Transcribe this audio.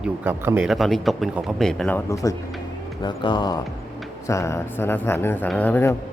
อยู่กับเขมรแล้วตอนนี้ตกเป็นของเขมรไปแล้วรู้สึก แล้วก็ ศาสนสถานหนึ่งศาสนาไม่ได้